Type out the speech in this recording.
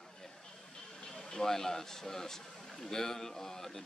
Yeah. While girl or the.